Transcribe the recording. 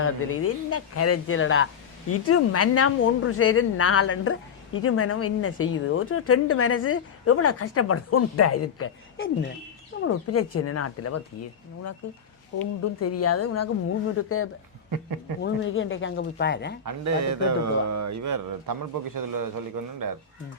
இது என்ன கரைச்சலடா? இது மனம் ஒன்று சேரும் நாளன்று இது மனம் என்ன செய்யுது? ஒரு ரெண்டு மனசு எவ்வளோ கஷ்டப்படுது உண்டா இருக்க. என்ன எவ்வளோ பிரச்சனை நாட்டில் பற்றி உனக்கு ஒன்றும் தெரியாது. உனக்கு முழுமுழுக்க முழுமுழுக்க இன்றைக்கு அங்கே போய் பாரு. அண்டு ஏதோ இவர் தமிழ் பொக்கிஷத்தில் சொல்லி கொண்டார்.